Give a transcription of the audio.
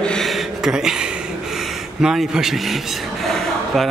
Great. Marnie pushed me heaps, but